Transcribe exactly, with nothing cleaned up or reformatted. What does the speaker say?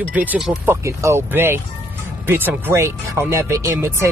You bitches will fucking obey. Bitch, I'm great. I'll never imitate.